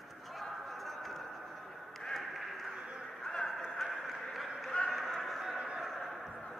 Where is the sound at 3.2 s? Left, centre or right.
Centre.